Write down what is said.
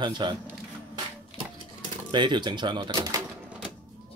香腸，俾條正腸我得㗎。